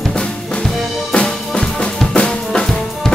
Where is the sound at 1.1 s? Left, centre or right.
Left.